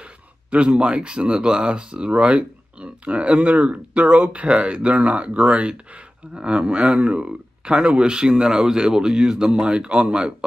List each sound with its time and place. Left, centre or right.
0.5 s speech: right